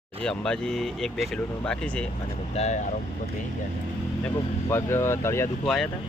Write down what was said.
હજી અંબાજી 1-2 કિલોમીટર બાકી છે અને બધા આરોપ ઉપર બેસી ગયા છે. મેં કહું પગ તળિયા દુખવા આવ્યા હતા.